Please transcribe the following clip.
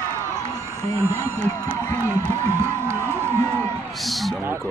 And that's a stop on the first down. I'm recording.